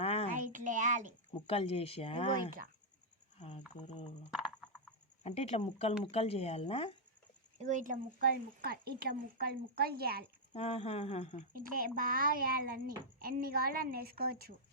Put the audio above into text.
ఇట్లా వేయాలి. ముక్కలు చేసా? ఇగో ఇట్లా. గురు అంటే ఇట్లా ముక్కలు ముక్కలు చేయాలనా? ఇగో ఇట్లా ముక్కలు ముక్కలు, ఇట్లా ముక్కలు ముక్కలు చేయాలి. ఆహాహాహా. ఇట్లా బాగా వేయాలి. అన్ని ఎన్ని కావాలో అన్ని వేసుకోవచ్చు.